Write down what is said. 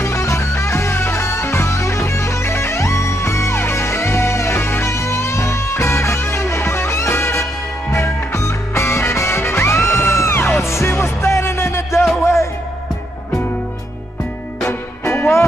She was standing in the doorway.